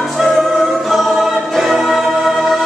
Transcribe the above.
To condemn.